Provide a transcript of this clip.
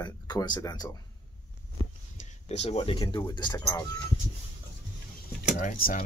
coincidental. This is what they can do with this technology. All right, silent.